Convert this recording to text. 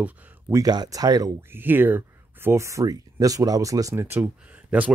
We got Tidal here for free. That's what I was listening to. That's where.